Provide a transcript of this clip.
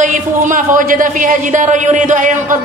ضيفهما فوجد فيها جدارا يريد أن ينقض.